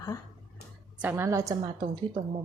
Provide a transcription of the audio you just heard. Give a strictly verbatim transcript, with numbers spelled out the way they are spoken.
จากนั้นเราจะมาตรงที่ตรงมุม